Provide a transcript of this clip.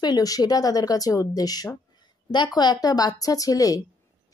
পেল সেটা তাদের কাছে উদ্দেশ্য। দেখো, একটা বাচ্চা ছেলে।